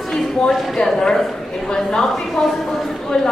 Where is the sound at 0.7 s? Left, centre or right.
Centre.